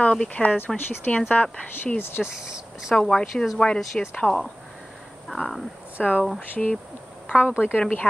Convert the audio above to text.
Because when she stands up, she's just so wide. She's as wide as she is tall. So she probably going to be